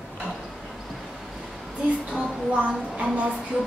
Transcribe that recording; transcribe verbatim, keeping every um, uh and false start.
This top one M S Q.